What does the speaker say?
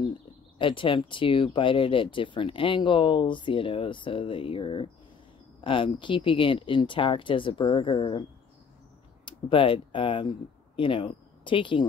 Attempt to bite it at different angles, you know, so that you're keeping it intact as a burger, but, you know, taking